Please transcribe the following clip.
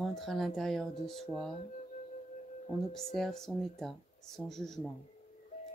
Entre à l'intérieur de soi, on observe son état sans jugement.